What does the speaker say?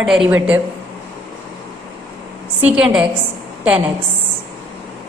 Derivative secant x tan x.